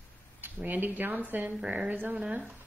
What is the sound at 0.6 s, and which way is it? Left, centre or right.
Speech, right.